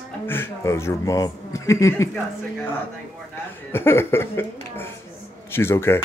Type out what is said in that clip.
How's your mom? The kids got sick of it, I think, more than I did. She's okay.